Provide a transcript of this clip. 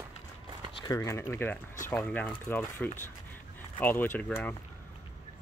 It's curving on it. Look at that. It's falling down because all the fruits all the way to the ground.